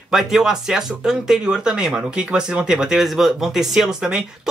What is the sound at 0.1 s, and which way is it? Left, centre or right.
Speech, centre.